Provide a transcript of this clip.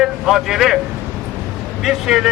Acele. Bir şeyleri.